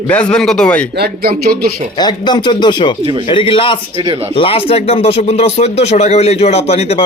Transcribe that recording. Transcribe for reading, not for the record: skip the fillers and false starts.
বেচবেন কত ভাই? একদম 1400। একদম 1400। জি ভাই। এটা কি লাস্ট? এটাই last। Last একদম। দর্শক বন্ধুরা, 1400 টাকা হলে এই জোড়া আপনারা নিতে পারবেন।